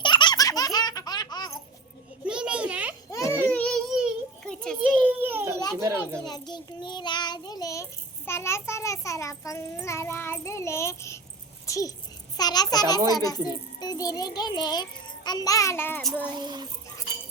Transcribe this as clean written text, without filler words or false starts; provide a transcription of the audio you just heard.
నేనైనా గిరాదులే సర సర సర పొంగరాదులే, ఛీ, సర సర సర చుట్టూ తిరిగనే అందాల బోయి.